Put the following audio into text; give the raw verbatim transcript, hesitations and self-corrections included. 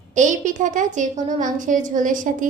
এই পিঠাটা যে কোনো মাংসের ঝোলের সাথে।